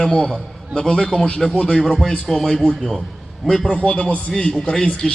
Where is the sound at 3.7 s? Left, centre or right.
Left.